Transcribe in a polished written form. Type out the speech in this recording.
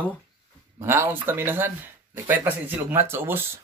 Mga ons ta minasan. Nagpahit pa si Silog mat sa ubos.